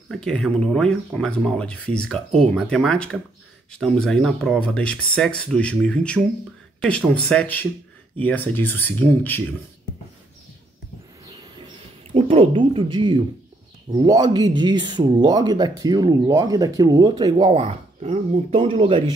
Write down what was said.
Aqui é Remo Noronha com mais uma aula de Física ou Matemática. Estamos aí na prova da EsPCEx 2021, questão 7, e essa diz o seguinte: o produto de log disso, log daquilo, log daquilo outro é igual a um montão de logaritmo.